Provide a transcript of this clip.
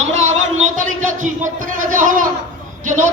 আমরা আবার 9 তারিখ যাচ্ছি, প্রত্যেকের কাছে আহ্বান যে 9।